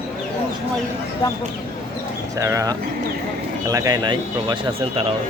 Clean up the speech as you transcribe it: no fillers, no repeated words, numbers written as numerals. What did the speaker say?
যারা এলাকায় নাই, প্রবাসে আছেন, তারাও।